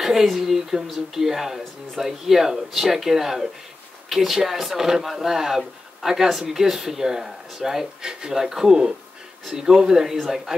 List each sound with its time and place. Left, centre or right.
0.0 s speech: centre